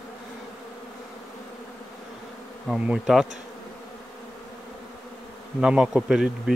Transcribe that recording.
Am uitat. N-am acoperit bine.